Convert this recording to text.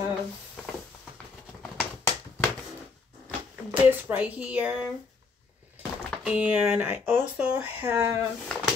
This right here, and I also have